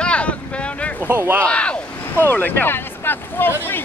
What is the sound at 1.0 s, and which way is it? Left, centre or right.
Speech, right.